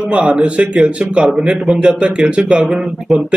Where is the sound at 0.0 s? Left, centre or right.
Centre.